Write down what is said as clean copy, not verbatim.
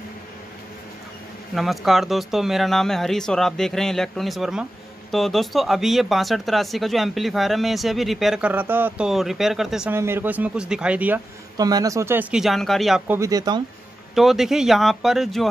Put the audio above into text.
नमस्कार दोस्तों, मेरा नाम है हरीश और आप देख रहे हैं इलेक्ट्रॉनिक्स वर्मा। तो दोस्तों अभी ये 6283 का जो एम्पलीफायर है मैं इसे अभी रिपेयर कर रहा था। तो रिपेयर करते समय मेरे को इसमें कुछ दिखाई दिया, तो मैंने सोचा इसकी जानकारी आपको भी देता हूँ। तो देखिए यहाँ पर जो